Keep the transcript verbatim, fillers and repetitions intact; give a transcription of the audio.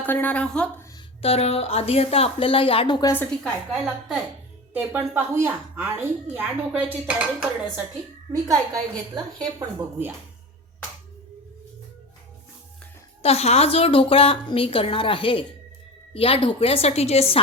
करणार आहोत. तर आधी आता आपल्याला या ढोकळ्यासाठी काय काय लागतंय ते पण पाहूया आणि या ढोकळ्याची तयारी करण्यासाठी मी काय काय घेतलं हे पण बघूया. तर हा जो ढोकळा मी करणार आहे या ढोकळ्यासाठी जे